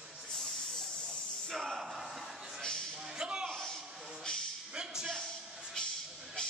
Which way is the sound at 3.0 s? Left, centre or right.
Centre.